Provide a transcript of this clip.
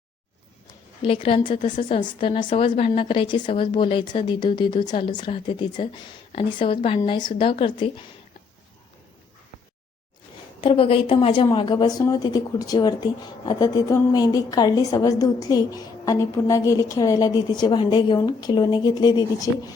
लेकरांचं तसंच असतं ना, सवज भांडणं करायची, सवज बोलायचं, दिदू दिदू चालूच राहते तिचं आणि सवज भांडणंसुद्धा करते. तर बघा, इथं माझ्या मागं बसून होती ती खुर्चीवरती. आता तिथून मेहंदी काढली, सवज धुतली आणि पुन्हा गेली खेळायला. दीदीचे भांडे घेऊन, खिलोने घेतले दीदीचे.